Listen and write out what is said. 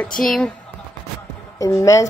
Team in men's.